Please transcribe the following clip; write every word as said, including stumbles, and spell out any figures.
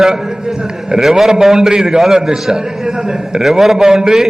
River boundary ఇది కాదు అధ్యక్ష, రివర్ బౌండరీ.